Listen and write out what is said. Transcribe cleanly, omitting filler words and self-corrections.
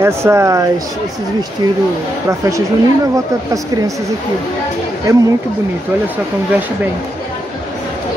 Esses vestidos para festa junina voltado para as crianças aqui. É muito bonito, olha só como veste bem.